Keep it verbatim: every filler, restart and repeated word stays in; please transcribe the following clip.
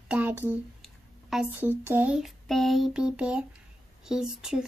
Daddy as he gave Baby Bear his two.